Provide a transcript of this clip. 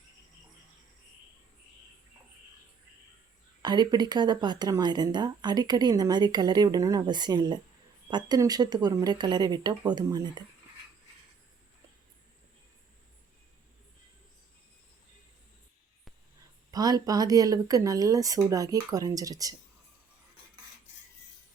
அடிப்பிடிக்காத பாத்திரமாக இருந்தால் அடிக்கடி இந்த மாதிரி கிளறி விடணும்னு அவசியம் இல்லை. 10 நிமிஷத்துக்கு ஒரு முறை கிளறி விட்டால் போதுமானது. பால் பாதி அளவுக்கு நல்லா சூடாகி குறைஞ்சிருச்சு.